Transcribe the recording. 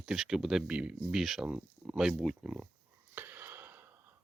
Трішки буде більша в майбутньому.